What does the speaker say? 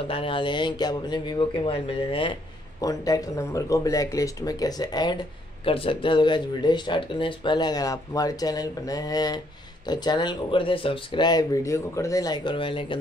बताने वाले हैं कि आप अपने वीवो के मोबाइल में जो है कॉन्टैक्ट नंबर को ब्लैक लिस्ट में कैसे ऐड कर सकते हैं। तो guys video start करने से पहले अगर आप हमारे चैनल पर नए हैं तो चैनल को कर दे सब्सक्राइब, वीडियो को कर दे लाइक और बेल आइकन।